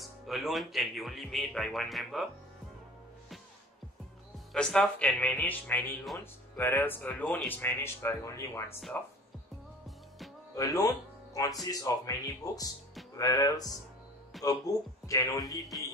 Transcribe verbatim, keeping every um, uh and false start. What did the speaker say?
A loan can be only made by one member. A staff can manage many loans, whereas a loan is managed by only one staff. A loan consists of many books, whereas a book can only be